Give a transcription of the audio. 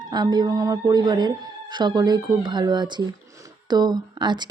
আমি এবং আমার পরিবারের সকলেই খুব ভালো আছি। তো আজকে।